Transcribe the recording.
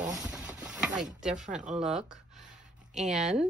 Like different look. And